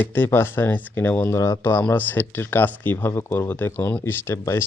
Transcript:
দেখতেই পাচ্ছেন স্ক্রিনে বন্ধুরা। তো আমরা সেটটির কাজ কিভাবে করব দেখুন, স্টেপ বাই।